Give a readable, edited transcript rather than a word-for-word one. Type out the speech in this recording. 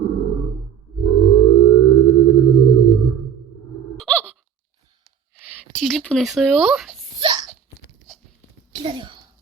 뒤질 뻔했어요. 기다려.